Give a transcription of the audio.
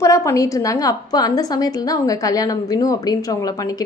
பண்ணிட்டு இருந்தாங்க. அப்போ அந்த சமயத்தில் தான் அவங்க கல்யாணம் வினு அப்படின்றவங்கள பண்ணிக்கிட்டு.